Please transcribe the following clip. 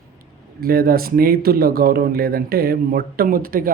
లేదా స్నేహితుల్లో గౌరవం లేదంటే మొట్టమొదటిగా.